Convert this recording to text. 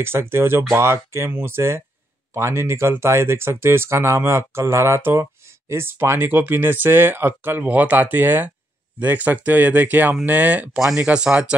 देख सकते हो जो बाघ के मुंह से पानी निकलता है, देख सकते हो इसका नाम है अक्कलधारा। तो इस पानी को पीने से अक्कल बहुत आती है, देख सकते हो। ये देखिए हमने पानी का स्वाद।